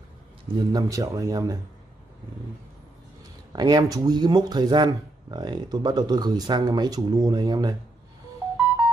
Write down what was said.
Nhân 5 triệu này anh em này. Anh em chú ý cái mốc thời gian. Đấy, tôi bắt đầu tôi gửi sang cái máy chủ lô này anh em này.